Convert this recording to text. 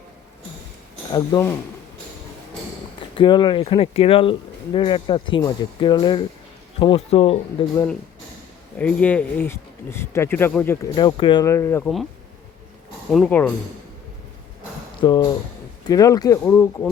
একদম কেরলের, এখানে কেরলের একটা থিম আছে। কেরলের সমস্ত দেখবেন, এই যে এই স্ট্যাচুটা করেছে, এটাও কেরলের এরকম অনুকরণ। তো কেরলকে।